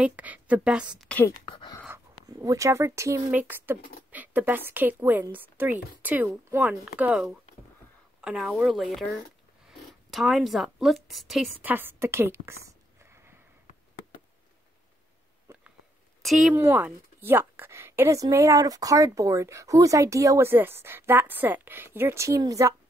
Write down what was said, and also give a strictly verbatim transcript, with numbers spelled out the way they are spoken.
Make the best cake. Whichever team makes the, the best cake wins. Three, two, one, go. An hour later. Time's up. Let's taste test the cakes. Team one. Yuck. It is made out of cardboard. Whose idea was this? That's it. Your team's up.